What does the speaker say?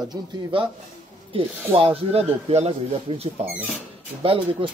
Aggiuntiva che quasi raddoppia la griglia principale. Il bello di questo